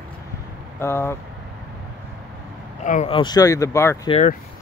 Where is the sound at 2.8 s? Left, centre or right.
Left; by 4.1 s centre.